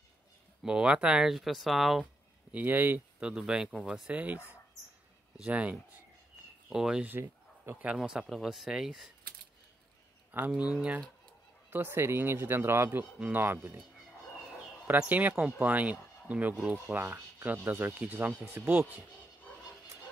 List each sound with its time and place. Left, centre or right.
0.7 s speech: centre
2.5 s speech: right
3.2 s speech: centre
5.4 s speech: centre
6.7 s speech: centre
7.1 s a sound: right
7.8 s speech: centre
10.3 s speech: right
11.7 s speech: right
14.9 s speech: right
18.6 s speech: centre